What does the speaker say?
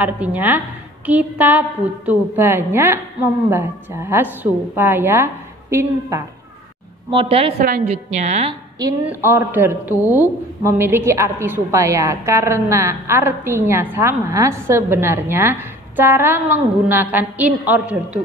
Artinya kita butuh banyak membaca supaya pintar. Modal selanjutnya, in order to, memiliki arti supaya. Karena artinya sama, sebenarnya cara menggunakan in order to.